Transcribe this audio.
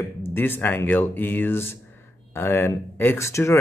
This angle is an exterior.